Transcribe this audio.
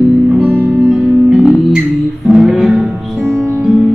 Me first.